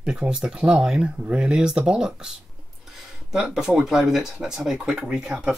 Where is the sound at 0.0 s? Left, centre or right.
Centre.